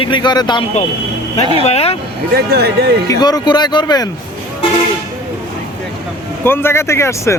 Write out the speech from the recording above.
বিক্রি করে দাম কম নাকি ভাইয়া? কি গরু কুড়াই করবেন? কোন জায়গা থেকে আসছেন?